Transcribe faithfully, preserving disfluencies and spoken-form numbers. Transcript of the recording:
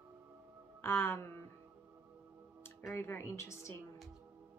Um, very, very interesting.